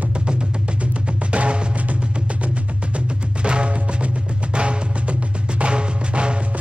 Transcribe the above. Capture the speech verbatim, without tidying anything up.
(no speech)